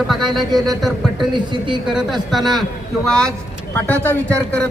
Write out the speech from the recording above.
बघायला गेलं तर पटनिश्चिती करत असताना किंवा आज पटाचा विचार करत.